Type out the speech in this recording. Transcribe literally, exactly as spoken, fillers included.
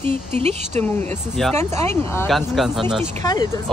Die, die Lichtstimmung ist. Es Ja. ist ganz eigenartig. Und Ganz, ganz anders. es ist richtig kalt. Also